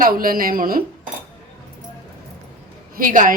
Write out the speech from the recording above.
लावलं नाही म्हणून. ही गाळणी.